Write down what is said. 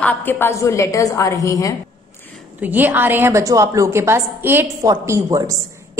आपके पास जो लेटर्स आ रहे हैं तो ये आ रहे हैं बच्चों आप लोगों के पास 840 वर्ड्स।